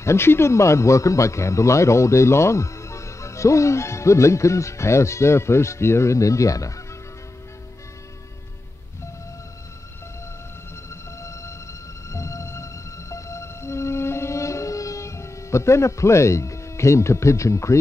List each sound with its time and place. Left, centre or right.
0.0 s speech: left
10.9 s train: left
12.1 s music: left